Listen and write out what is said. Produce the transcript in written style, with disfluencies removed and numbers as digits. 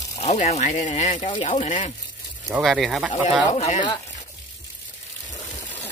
Đổ ra ngoài đây nè, cho dỗ này nè. Đổ ra đi hả, bắt tao. Nè.